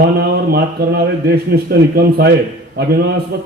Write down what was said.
आव्हानावर मात करणारे देशनिष्ठ निकम साहेब अभिमानास्पद.